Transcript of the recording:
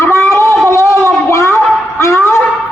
हमारे गले लग जाओ, आओ।